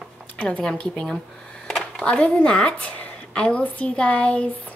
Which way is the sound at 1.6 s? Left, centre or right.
Centre.